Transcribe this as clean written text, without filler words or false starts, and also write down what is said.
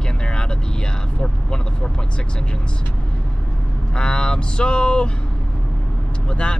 In there out of the one of the 4.6 engines. So with that